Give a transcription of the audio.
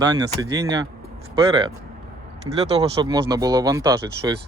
Сидіння вперед. Для того, щоб можна було вантажити щось.